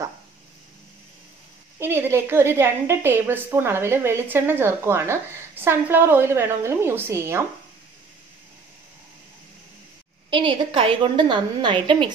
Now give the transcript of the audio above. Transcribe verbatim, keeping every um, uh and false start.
ഇനി ഇതിലേക്ക് ഒരു രണ്ട് ടേബിൾ സ്പൂൺ അളവിൽ വെളിച്ചെണ്ണ ചേർക്കുവാണ്. സൺഫ്ലവർ ഓയിൽ വേണമെങ്കിലും യൂസ് ചെയ്യാം. ഇനി ഇത് കൈകൊണ്ട് നന്നായിട്ട് മിക്സ്.